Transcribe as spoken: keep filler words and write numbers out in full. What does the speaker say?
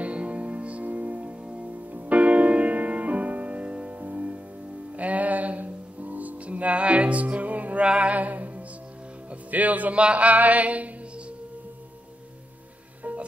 As tonight's moonrise fills with my eyes, I